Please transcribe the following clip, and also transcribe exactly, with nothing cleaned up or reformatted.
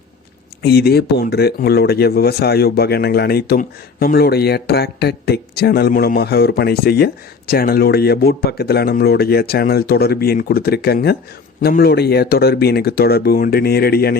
இதே போன்று உங்களுடைய விவசாய உபகரணங்கள் அனைத்தும் நம்மளுடைய tractor tech channel மூலமாக விற்பனை செய்ய சேனலுடைய போர்ட் பக்கத்தில் நம்மளுடைய சேனல் தொடர்பு எண் கொடுத்துருக்காங்க. நம்மளுடைய தொடர்பு எண்ணுக்கு தொடர்பு கொண்டு நேரடியாக.